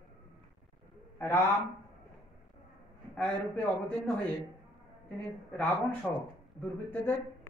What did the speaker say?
রাম রূপে অবতীর্ণ হয়ে তিনি রাবণ সহ দুর্বৃত্তদের।